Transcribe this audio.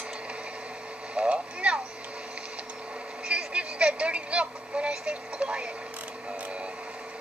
Huh? No. She just gives you that dirty look when I say be quiet.